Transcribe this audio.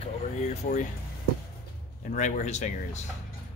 Over here for you. And right where his finger is.